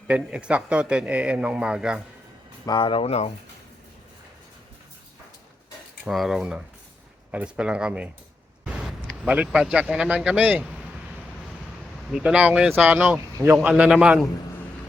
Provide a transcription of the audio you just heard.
10, eksakto 10 a.m. ng umaga. Maaraw na oh. Maaraw na. Alis pa lang kami. Balik padjak na naman kami. Dito na ako ngayon sa ano, yung ano naman.